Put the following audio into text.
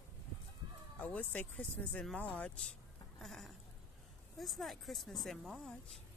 I would say Christmas in March. But it's not Christmas in March.